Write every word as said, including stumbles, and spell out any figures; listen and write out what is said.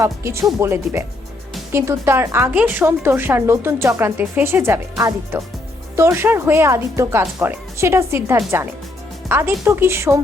সবকিছু বলে দিবে। কিন্তু তার আগে সোম তোরসার নতুন চক্রান্তে ফেসে যাবে আদিত্য। তোরসার হয়ে আদিত্য কাজ করে, সেটা সিদ্ধার্থ জানে। আদিত্য কি সোম?